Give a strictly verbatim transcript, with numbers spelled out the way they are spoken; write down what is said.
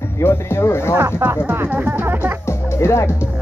Его тренирую, у него очень много. Итак.